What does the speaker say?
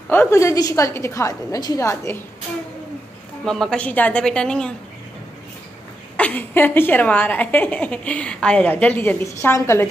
और कुछ जल्दी से करके दिखा दो ना शहजादे। मम्मा का शहजादा बेटा नहीं है। शर्मा रहा है। आया जाओ जल्दी जल्दी शाम कर लो।